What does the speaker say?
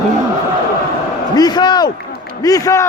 Michał! Michał!